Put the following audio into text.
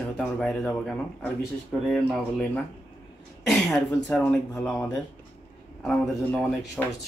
হয়তো আমরা বাইরে যাবো কেন? আর বিশেষ করে না বললেই না, আরিফুল স্যার অনেক ভালো আমাদের, আর আমাদের জন্য অনেক সহজ।